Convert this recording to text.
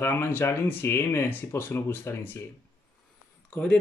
A mangiarli insieme, si possono gustare insieme. Come vedete.